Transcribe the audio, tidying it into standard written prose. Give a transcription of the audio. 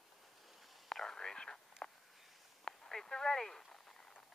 Start racer. Racer ready.